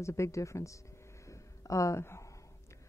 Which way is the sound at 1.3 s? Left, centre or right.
Left.